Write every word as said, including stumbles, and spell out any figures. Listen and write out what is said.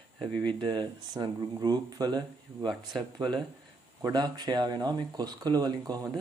විවිධ ගෲප් වල, WhatsApp වල ගොඩාක් ෂෙයා වෙනවා මේ කොස්කොළ වලින් කොහොමද.